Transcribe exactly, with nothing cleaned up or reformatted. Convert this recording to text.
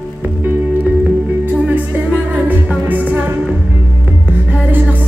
Du merkst immer, wenn ich Angst hab, hör dich noch.